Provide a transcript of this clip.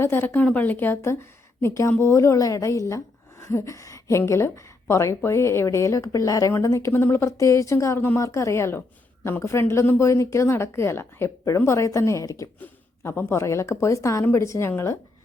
തിരക്കാണ് പള്ളിക്കകത്ത്, നിൽക്കാൻ പോലുമുള്ള ഇടയില്ല. എങ്കിലും പുറകിൽ പോയി എവിടെയെങ്കിലുമൊക്കെ പിള്ളേരെ കൊണ്ട് നിൽക്കുമ്പോൾ നമ്മൾ പ്രത്യേകിച്ചും കാരണവന്മാർക്ക് അറിയാമല്ലോ, നമുക്ക് ഫ്രണ്ടിലൊന്നും പോയി നിൽക്കൽ നടക്കുകയില്ല, എപ്പോഴും പുറകിൽ തന്നെയായിരിക്കും. അപ്പം പുറകിലൊക്കെ പോയി സ്ഥാനം പിടിച്ച് ഞങ്ങൾ.